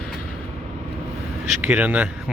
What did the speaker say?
Шкіряне.